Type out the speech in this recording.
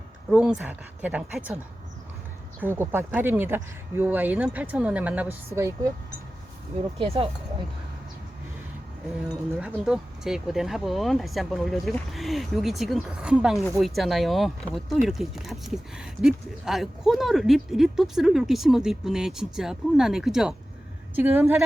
롱사과 개당 8,000원. 9 곱하기 8입니다. 요 아이는 8,000원에 만나보실 수가 있고요. 요렇게 해서 오늘 화분도 제이코된 화분 다시 한번 올려드리고, 여기 지금 큰 방 요거 있잖아요. 요거 또 이렇게 합식해 코너를 리톱스를 이렇게 심어도 이쁘네. 진짜 폼나네. 그죠? 지금 사장.